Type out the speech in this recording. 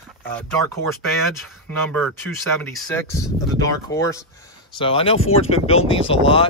Dark Horse badge, number 276 of the Dark Horse. So I know Ford's been building these a lot.